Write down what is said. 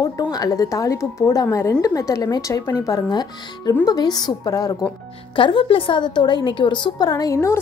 போட்டும் அல்லது தாளிப்பு போடாமல் ரெண்டு மெத்தட்லையுமே ட்ரை பண்ணி பாருங்கள், ரொம்பவே சூப்பராக இருக்கும். கருவேப்பிலை சாதத்தோட இன்றைக்கி ஒரு சூப்பரான இன்னொரு